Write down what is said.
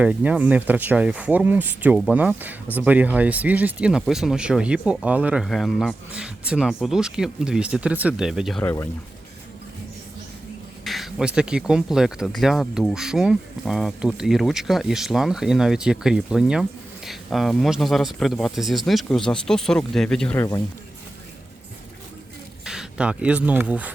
Середня, не втрачає форму, стьобана, зберігає свіжість і написано, що гіпоалергенна. Ціна подушки 239 гривень. Ось такий комплект для душу. Тут і ручка, і шланг, і навіть є кріплення. Можна зараз придбати зі знижкою за 149 гривень. Так, і знову.